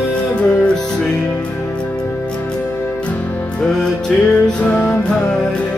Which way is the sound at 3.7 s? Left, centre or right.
Centre.